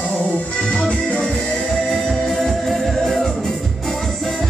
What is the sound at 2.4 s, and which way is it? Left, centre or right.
Music, centre.